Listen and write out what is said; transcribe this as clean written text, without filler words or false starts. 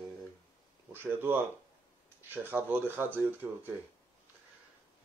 כמו שידוע שאחד ועוד אחד זה י' כ' ו' כ'.